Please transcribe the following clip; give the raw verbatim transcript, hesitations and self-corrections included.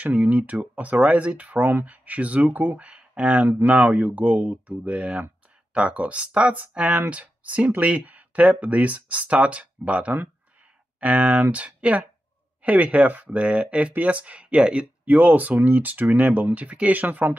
You need to authorize it from Shizuku, and now you go to the Taco stats and simply tap this start button, and yeah, here we have the F P S. Yeah, it, you also need to enable notification from